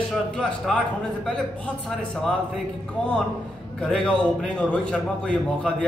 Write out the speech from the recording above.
श्रृंखला स्टार्ट होने से पहले बहुत सारे सवाल थे कि कौन करेगा ओपनिंग और रोहित शर्मा को ये मौका दिया।